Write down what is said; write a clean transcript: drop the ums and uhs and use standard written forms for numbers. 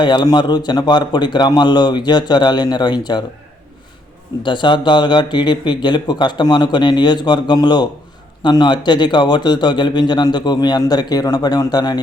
యలమర్రు, చినపారుపూడి గ్రామాల్లో విజయోత్సవ ర్యాలీ నిర్వహించారు. దశాబ్దాలుగా టీడీపీ గెలుపు కష్టమనుకునే నియోజకవర్గంలో నన్ను అత్యధిక ఓట్లతో గెలిపించినందుకు మీ అందరికీ రుణపడి ఉంటానని.